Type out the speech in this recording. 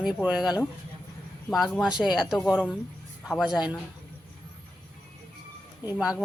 পড়ে গেল। মাঘ মাসে এত গরম ভাবা যায় না। এই মাঘ।